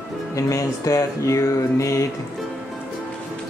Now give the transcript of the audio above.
It means that you need